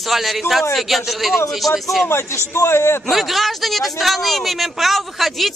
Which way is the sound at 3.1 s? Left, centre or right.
Centre.